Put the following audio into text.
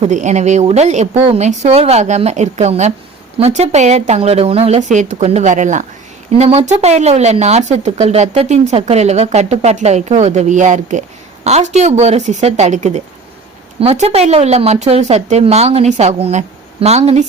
எனவே உடல் எப்பவுமே சோர்வாகாம இருக்கவங்க மொச்சப்பயிரை தங்களோட உணவுல சேர்த்து கொண்டு வரலாம். இந்த மொச்சப்பயிரில் உள்ள நார்ச்சத்துக்கள் ரத்தத்தின் சர்க்கரை அளவை கட்டுப்பாட்டில் வைக்க உதவியா இருக்கு. ஆஸ்டியோபோரோசிஸை தடுக்குது. மொச்சப்பயிரில் உள்ள மற்றொரு சத்து மாங்கனீஸ் ஆகுங்க. மாங்கனீஸ்.